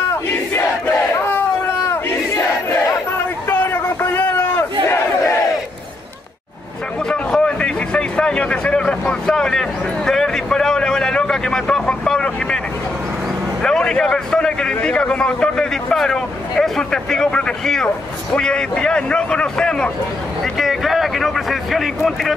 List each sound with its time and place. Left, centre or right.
0.3 s battle cry: left
3.4 s a sound: left
4.8 s battle cry: left
7.1 s a man's voice: centre
13.6 s a man's voice: centre
20.5 s speech: centre